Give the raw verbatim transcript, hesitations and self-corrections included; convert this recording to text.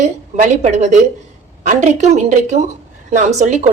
வழிபடுவது அன்றைக்கும் இன்றைக்கும் நாம் சொல்லிக்.